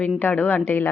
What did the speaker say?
వింటాడు. అంటే ఇలా.